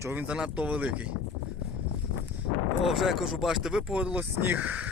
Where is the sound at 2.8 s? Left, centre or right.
Centre; by 4.9 s right.